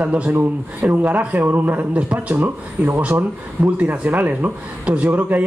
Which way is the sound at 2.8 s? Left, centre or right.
Centre.